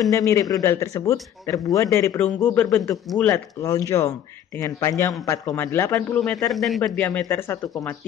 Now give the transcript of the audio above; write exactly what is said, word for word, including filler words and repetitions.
Benda mirip rudal tersebut terbuat dari perunggu berbentuk bulat lonjong dengan panjang empat koma delapan nol meter dan berdiameter satu koma tiga.